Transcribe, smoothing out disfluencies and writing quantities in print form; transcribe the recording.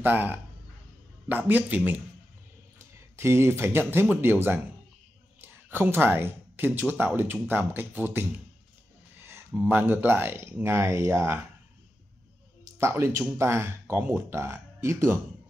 Ta đã biết về mình thì phải nhận thấy một điều rằng không phải Thiên Chúa tạo lên chúng ta một cách vô tình, mà ngược lại Ngài tạo lên chúng ta có một ý tưởng.